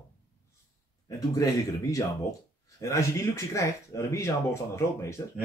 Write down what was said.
En toen kreeg ik een remiseaanbod. En als je die luxe krijgt, een remiseaanbod van een grootmeester.